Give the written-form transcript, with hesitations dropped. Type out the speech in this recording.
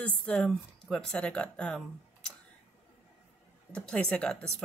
This is the website I got, the place I got this from.